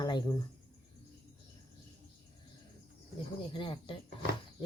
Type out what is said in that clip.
মালাইগুলো। দেখুন এখানে একটা।